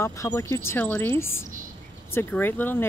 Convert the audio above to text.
Public utilities. It's a great little neighborhood.